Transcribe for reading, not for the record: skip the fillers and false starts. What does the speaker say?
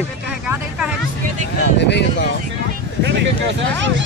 Carregado, ele carrega. Levei igual.